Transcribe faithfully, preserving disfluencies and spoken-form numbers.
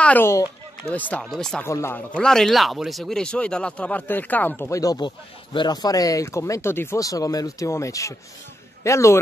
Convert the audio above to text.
Dove sta? Dove sta Collaro? Collaro è là, vuole seguire i suoi dall'altra parte del campo, poi dopo verrà a fare il commento tifoso come l'ultimo match. E allora